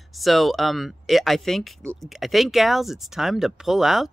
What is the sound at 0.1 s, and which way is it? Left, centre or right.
Speech, centre.